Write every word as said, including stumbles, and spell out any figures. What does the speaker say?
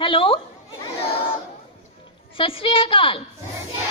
Hello, Sat Sri Akal.